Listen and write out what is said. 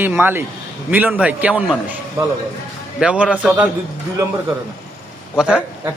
মালিক মিলন ভাই কেমন মানুষ? ভালো ভালো। ব্যবহার আছে? কথা দুই নম্বর করে না। কথা? এক।